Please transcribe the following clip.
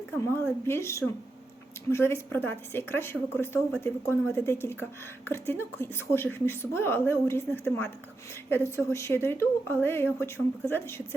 Мала більшу можливість продатися і краще використовувати і виконувати декілька картинок, схожих між собою, але у різних тематиках. Я до цього ще дойду, але я хочу вам показати, що це.